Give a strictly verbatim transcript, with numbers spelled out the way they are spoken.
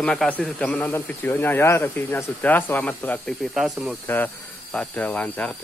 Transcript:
Terima kasih sudah menonton videonya ya, reviewnya sudah. Selamat beraktivitas, semoga pada lancar.